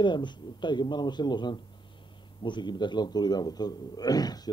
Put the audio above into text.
Elämys, kaiken maailman silloisen musiikin, mitä silloin tuli, mutta.